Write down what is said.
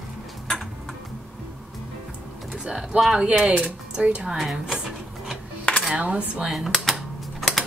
What is that? Wow, yay! 3 times. Now let's win.